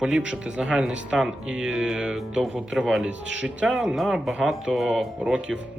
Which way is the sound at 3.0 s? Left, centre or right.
Right.